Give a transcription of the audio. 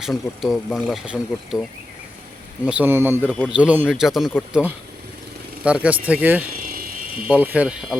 শাসন করত, বাংলা শাসন করত, মুসলমানদের উপর জুলুম নির্যাতন করত। তার কাছ থেকে বলখের।